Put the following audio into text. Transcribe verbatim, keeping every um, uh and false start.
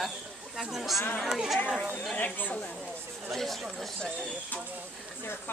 I'm gonna see Mary tomorrow, and then I'm going home. Just gonna say, if you want.